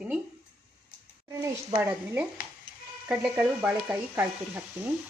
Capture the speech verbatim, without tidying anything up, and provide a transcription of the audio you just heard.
ಒಗ್ಗರಣೆ ಇಷ್ಟು ಬಾಡಾದಮೇಲೆ ಕಡಲೆಕಾಳು, ಬಾಳೆಕಾಯಿ, ಕಾಯಿ ತುರಿ ಹಾಕ್ತೀನಿ.